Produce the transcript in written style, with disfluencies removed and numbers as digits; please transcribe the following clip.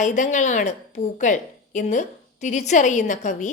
ആയുധങ്ങളാണ് പൂക്കൾ എന്ന് തിരിച്ചറിയുന്ന കവി.